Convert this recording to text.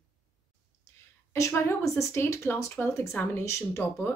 Aishwarya was the state class 12th examination topper